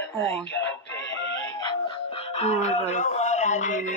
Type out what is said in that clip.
Oh.